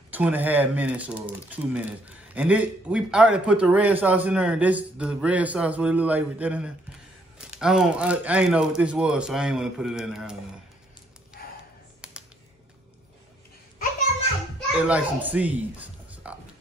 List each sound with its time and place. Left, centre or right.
0.1 s speech: centre
11.4 s a sound: left
12.0 s computer keyboard: centre
14.8 s speech: centre